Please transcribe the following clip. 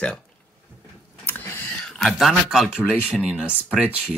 I've done a calculation in a spreadsheet.